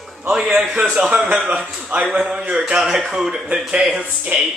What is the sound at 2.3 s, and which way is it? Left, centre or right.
Speech, centre.